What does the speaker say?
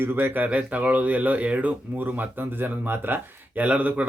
ಇರಬೇಕಾದ್ರೆ ತಗೊಳ್ಳೋದು ಎಲ್ಲೋ ಎರಡು ಮೂರು ಮತ್ತೊಂದು ಜನದ ಮಾತ್ರ, ಎಲ್ಲರದು ಕೂಡ.